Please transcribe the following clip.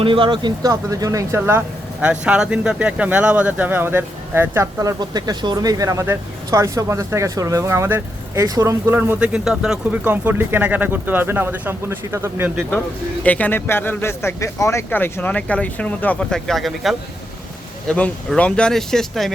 শনিবারও কিন্তু আপনাদের জন্য ইনশাল্লাহ সারাদিন ব্যাপী একটা মেলা বাজার যাবে আমাদের চারতলার প্রত্যেকটা শোরুমে, ইভেন আমাদের 650 টাকা শোরুম। এবং আমাদের এই শোরুমগুলোর মধ্যে কিন্তু আপনারা খুবই কমফোর্টলি কেনাকাটা করতে পারবেন। আমাদের সম্পূর্ণ শীতাতপ নিয়ন্ত্রিত। এখানে প্যাডেল ড্রেস থাকবে, অনেক কালেকশন, অনেক কালেকশনের মধ্যে অফার থাকবে আগামীকাল এবং রমজানের শেষ টাইমে।